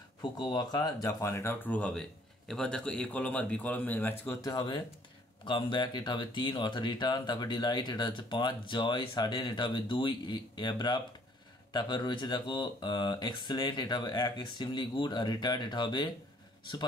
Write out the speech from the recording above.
Fukuoka, Japan, এটাও true হবে। এবার দেখো, এ কলম আর বি কলম ম্যাচ করতে হবে। কাম ব্যাক, এটা হবে 3, অর্থাৎ রিটার্ন। তারপর ডিলাইট, এটা হচ্ছে 5, জয়, সাডেন, এটা হবে 2, অ্যাব্রাপ্ট। তারপর রয়েছে দেখো এক্সেলেন্ট, এটা হবে 1, এক্সট্রিমলি গুড, আর রিটায়ার্ড, এটা হবে সুপার।